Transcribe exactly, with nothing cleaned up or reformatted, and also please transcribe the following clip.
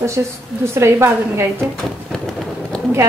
तसेच दुसरंही भाजून घ्यायचे. गॅस.